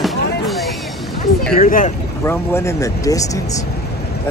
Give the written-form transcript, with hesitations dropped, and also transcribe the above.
Hear that rumbling in the distance?